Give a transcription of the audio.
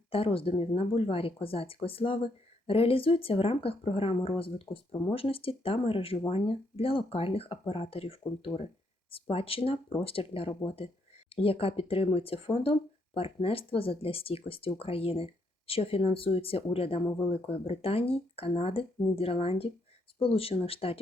Та роздумів на бульварі Козацької слави реалізується в рамках програми розвитку спроможності та мережування для локальних операторів культури «Спадщина. Простір для роботи», яка підтримується фондом «Партнерство задля стійкості України», що фінансується урядами Великої Британії, Канади, Нідерландів, Сполучених Штатів.